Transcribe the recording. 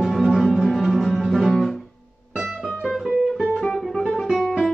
(no speech)